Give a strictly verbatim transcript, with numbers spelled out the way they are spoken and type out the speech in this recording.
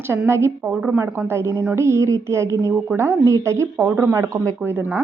ಚೆನ್ನಾಗಿ ಪೌಡ್ರ್ ಮಾಡ್ಕೊತಾ ಇದ್ದೀನಿ ನೋಡಿ. ಈ ರೀತಿಯಾಗಿ ನೀವು ಕೂಡ ನೀಟಾಗಿ ಪೌಡ್ರ್ ಮಾಡ್ಕೊಬೇಕು ಇದನ್ನು.